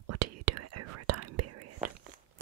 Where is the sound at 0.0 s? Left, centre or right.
Right.